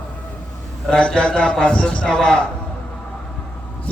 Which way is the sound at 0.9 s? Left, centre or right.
Left.